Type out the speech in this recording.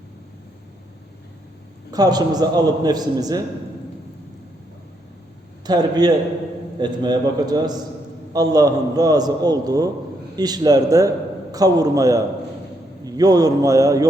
Karşımıza alıp nefsimizi terbiye etmeye bakacağız. Allah'ın razı olduğu işlerde kavurmaya, yoğurmaya,